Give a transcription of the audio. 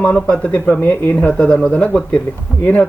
ಸಮಾನುಪಾತತೆ ಪ್ರಮೇಯ ಏನು ಹೇಳ್ತದ ಅನ್ನೋದನ್ನ ಗೊತ್ತಿರಲಿ. ಏನು.